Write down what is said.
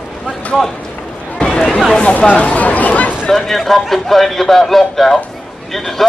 Don't you come complaining about lockdown. You deserve.